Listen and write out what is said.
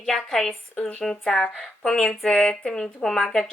Jaka jest różnica pomiędzy tymi dwoma gadżetami?